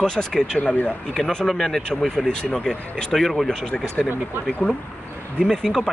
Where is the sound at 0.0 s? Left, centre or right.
Centre.